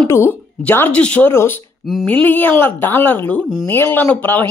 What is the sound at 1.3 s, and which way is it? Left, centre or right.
Speech, left.